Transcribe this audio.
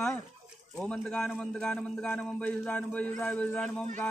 ओम अंधकानम अंधकानम अंधकानम वैदान वैदान वैदान। ओम।